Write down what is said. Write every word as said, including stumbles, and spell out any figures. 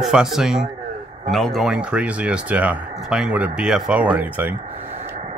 Fussing, no going crazy as to playing with a B F O or anything.